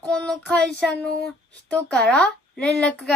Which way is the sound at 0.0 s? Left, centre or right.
Centre.